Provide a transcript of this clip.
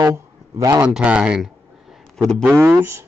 Valentine for the Bulls.